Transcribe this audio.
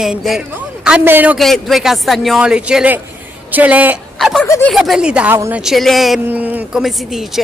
Niente, a meno che due castagnoli ce le, a poco di capelli down, ce le, come si dice?